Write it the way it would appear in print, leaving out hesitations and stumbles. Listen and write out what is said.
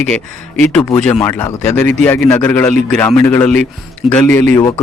ಇಟ್ಟು ಪೂಜೆ ಮಾಡಲಾಗುತ್ತೆ. ಅದೇ ರೀತಿಯಾಗಿ ನಗರಗಳಲ್ಲಿ, ಗ್ರಾಮೀಣಗಳಲ್ಲಿ, ಗಲ್ಲಿಯಲ್ಲಿ ಯುವಕರು.